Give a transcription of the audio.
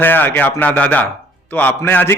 થયા કે આપના દાદા, તો આપને આજે